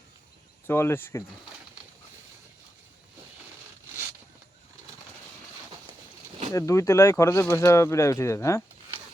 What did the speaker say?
44 KG. এ দুই তলায় খরচে পয়সা প্রায় উঠে যাবে। হ্যাঁ।